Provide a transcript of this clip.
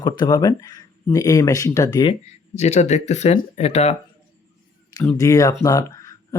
করতে পারবেন এই মেশিনটা দিয়ে। যেটা দেখতেছেন এটা দিয়ে আপনার।